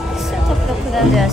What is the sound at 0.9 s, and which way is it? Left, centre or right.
Speech, centre.